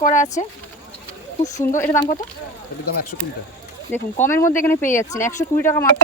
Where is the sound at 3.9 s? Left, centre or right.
Centre.